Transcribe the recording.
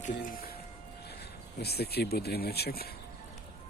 Ось такий будиночок.